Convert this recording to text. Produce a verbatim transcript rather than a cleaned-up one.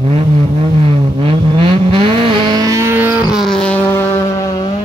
(no speech)